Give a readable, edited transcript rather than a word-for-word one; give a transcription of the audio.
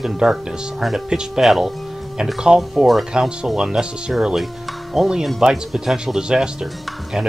And darkness are in a pitched battle, and to call for a council unnecessarily only invites potential disaster, and